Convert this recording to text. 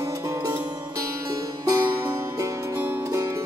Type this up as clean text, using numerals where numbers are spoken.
(no speech)